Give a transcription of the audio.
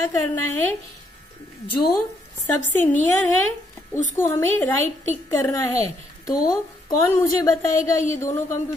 करना है, जो सबसे नियर है उसको हमें राइट टिक करना है। तो कौन मुझे बताएगा ये दोनों कंप्यूटर?